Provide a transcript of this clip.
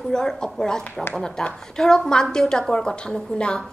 অপৰাধ প্ৰৱণতা, ধৰক মাক দেউতাকৰ কথা নুশুনা।